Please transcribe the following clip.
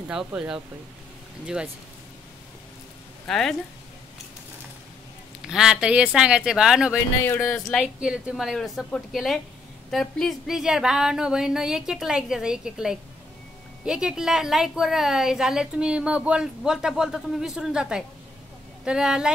धावपळ धावपळ जीवाची काय ना. हा, तर हे सांगायचं भावानो बहिणं, एवढं लाईक केलं तुम्ही, मला एवढं सपोर्ट केलंय, तर प्लीज प्लीज यार भावानो बहिणं, एक एक लाईक द्यायचा, एक एक लाईक, एक एक लाईकवर हे झालंय. तुम्ही मग बोलता बोलता तुम्ही विसरून जाताय, तर लाईक.